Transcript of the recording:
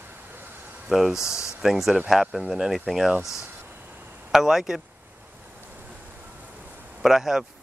those things that have happened than anything else. I like it, but I have